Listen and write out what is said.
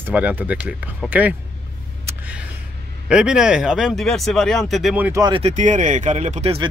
Variantă de clip, ok? Ei bine, avem diverse variante de monitoare tetiere care le puteți vedea.